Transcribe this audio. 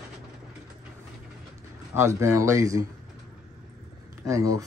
I was being lazy. I ain't gonna